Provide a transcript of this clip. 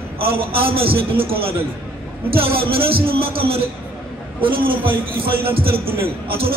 Awa, A ma Z ni ko ŋa dali. Nta wa menace ni Makka ma de. Wala mun pay i fay lanti tere gunnen. A to.